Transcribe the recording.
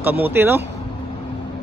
Kamuti, no?